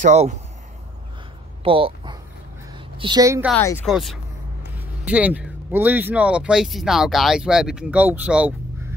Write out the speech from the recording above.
So, but it's a shame, guys, because we're losing all the places now, guys, where we can go. So.